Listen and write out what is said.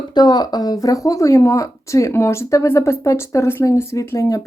Тобто враховуємо, чи можете ви забезпечити рослині освітлення.